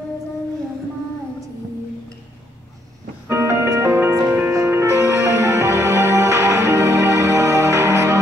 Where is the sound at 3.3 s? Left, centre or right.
Right.